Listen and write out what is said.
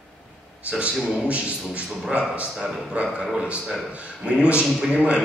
Со всем имуществом, что брат оставил, брат король оставил. Мы не очень понимаем.